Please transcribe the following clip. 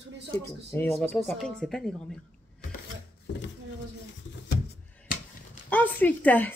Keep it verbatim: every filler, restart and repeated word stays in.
C'est tout. Et on va pas au camping cette année, grand-mère. Ouais, malheureusement. Ensuite,